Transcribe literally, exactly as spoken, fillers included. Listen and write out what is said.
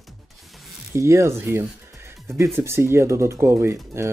Є згин. В біцепсі є додатковий.